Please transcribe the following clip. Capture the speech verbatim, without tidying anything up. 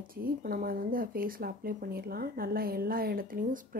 இப்போ நம்ம அதை வந்து ஃபேஸில் அப்ளை பண்ணிடலாம். நல்லா எல்லா இடத்துலையும் ஸ்ப்ரெட்.